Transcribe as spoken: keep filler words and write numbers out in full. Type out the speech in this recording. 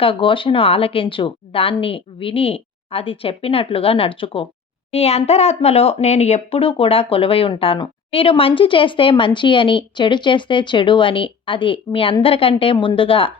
ఘోషను ఆలకించు, దాన్ని విని అది చెప్పినట్లుగా నడుచుకో. నీ అంతరాత్మలో నేను ఎప్పుడూ కూడా కొలువై ఉంటాను. మీరు మంచి చేస్తే మంచి అని, చెడు చేస్తే చెడు అని అది మీ అందరికంటే ముందుగా.